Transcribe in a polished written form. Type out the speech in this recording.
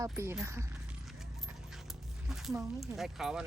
ปีนะคะ มองไม่เห็น ได้ข่าวว่า